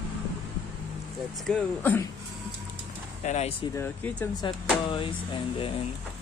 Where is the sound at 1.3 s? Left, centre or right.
Centre.